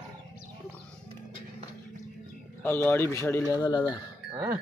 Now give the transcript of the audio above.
آ گاڑی پچھاڑی لہدا لہدا۔ ہاں۔